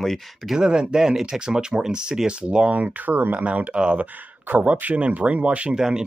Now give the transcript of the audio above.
Because then it takes a much more insidious long-term amount of corruption and brainwashing them.